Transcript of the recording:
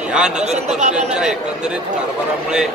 या नगर परिषदेच्या एकंदरीत कारभारामुळे.